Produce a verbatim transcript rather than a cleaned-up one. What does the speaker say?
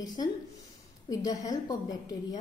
With the help of bacteria.